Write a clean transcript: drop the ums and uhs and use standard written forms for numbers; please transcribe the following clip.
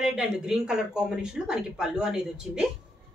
Red and green colour combination లో మనకి పళ్ళు అనేది వచ్చింది.